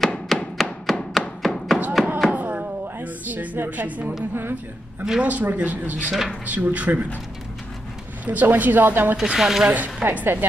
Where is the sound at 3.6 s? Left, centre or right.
Right.